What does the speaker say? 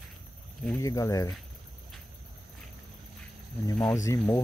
Ui, galera. Animalzinho morto.